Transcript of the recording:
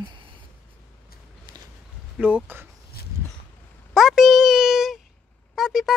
Look. Papi! Papi,